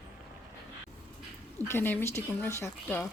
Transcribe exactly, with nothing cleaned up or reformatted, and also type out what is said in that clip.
এখানে মিষ্টি কুমড়া শাকটা।